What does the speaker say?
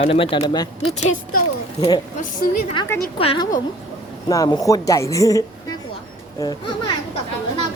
จำได้ไหมจำได้ไหม นี่เทสโต้มาซื้อน้ำกันดีกว่าครับผม หน้ามันโคตรใหญ่เลย น่ากลัว เออ เมื่อไหร่กูตัดผมแล้วน่า